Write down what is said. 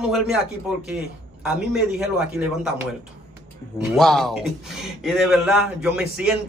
Mujer mía aquí porque a mí me dijeron aquí levanta muerto. Wow. Y de verdad, yo me siento.